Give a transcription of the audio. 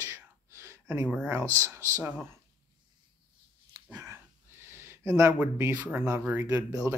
anywhere else. So, and that would be for a not very good building.